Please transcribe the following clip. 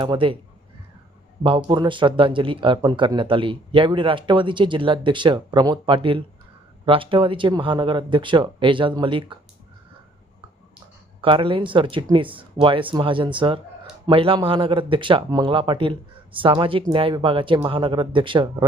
मध्ये भावपूर्ण श्रद्धांजली अर्पण करण्यात आली. यावेळी राष्ट्रवादीचे जिल्हाध्यक्ष प्रमोद पाटील, राष्ट्रवादीचे महानगर अध्यक्ष एजाज मलिक, कार्यालयीन सरचिटणीस YS Mahajan sir, महिला महानगराध्यक्षा मंगला पाटील, सामाजिक न्याय विभागाचे महानगराध्यक्ष.